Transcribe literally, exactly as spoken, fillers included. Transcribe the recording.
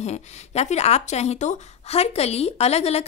हैं, या फिर आप चाहें तो हर कली अलग अलग।